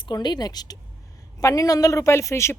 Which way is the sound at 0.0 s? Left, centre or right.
Left.